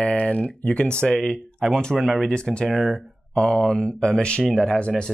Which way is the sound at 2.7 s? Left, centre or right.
Centre.